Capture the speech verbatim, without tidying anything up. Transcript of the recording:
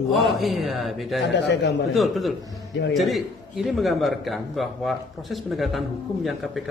Oh iya, beda ya. Ada saya gambarnya. Betul, betul. Gimana, Jadi ini menggambarkan bahwa proses penegakan hukum yang K P K.